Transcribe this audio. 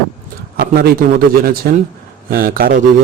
আপনারা ইতিমধ্যে জেনেছেন কারা।